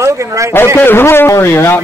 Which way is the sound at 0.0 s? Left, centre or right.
Right.